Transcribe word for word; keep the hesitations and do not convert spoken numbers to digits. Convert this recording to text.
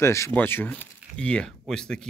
Теж бачу, є ось такі.